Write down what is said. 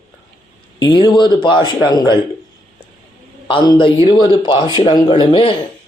20 பாசுரங்கள். அந்த 20 பாசுரங்களுமே